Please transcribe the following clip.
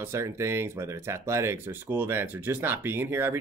certain things, whether it's athletics or school events or just not being here every